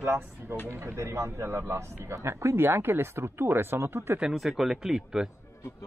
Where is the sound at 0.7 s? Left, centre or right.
Right.